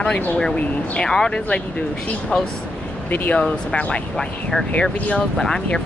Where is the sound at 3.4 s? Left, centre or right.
Centre.